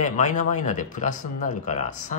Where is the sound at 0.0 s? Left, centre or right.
Centre.